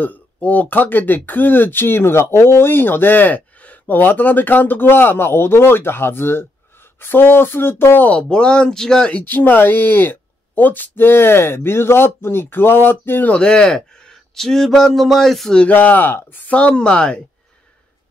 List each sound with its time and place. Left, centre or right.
0.0 s speech: left
8.1 s speech: centre
9.3 s speech: left
13.3 s speech: centre
15.6 s speech: left